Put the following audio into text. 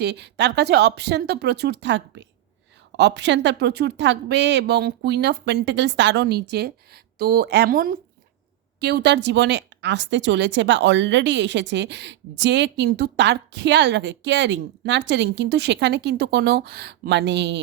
তার কাছে অপশান তো প্রচুর থাকবে, অপশান তার প্রচুর থাকবে এবং queen of pentacles তারও নিচে। তো এমন কেউ তার জীবনে আসতে চলেছে বা অলরেডি এসেছে যে কিন্তু তার খেয়াল রাখে, কেয়ারিং, নার্চারিং, কিন্তু সেখানে কিন্তু কোনো মানে।